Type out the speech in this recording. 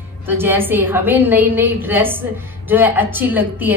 तो जैसे हमें नई नई ड्रेस जो है अच्छी लगती है।